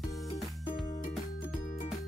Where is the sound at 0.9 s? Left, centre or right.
Left.